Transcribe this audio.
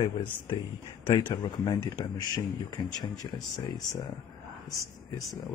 With the data recommended by machine, you can change it. Let's say it's.